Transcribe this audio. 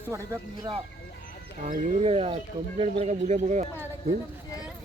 ಹೊಡಿಬೇಕು ನೀರ. ಇವ್ರಿಗೆ ಕಂಪ್ಲೇಂಟ್ ಮಾಡಕ ಮುಂದೆ ಮಗ. ಹ್ಞೂ.